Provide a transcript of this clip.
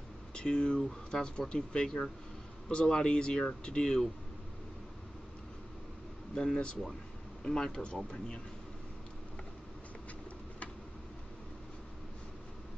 2014 figure was a lot easier to do than this one, in my personal opinion.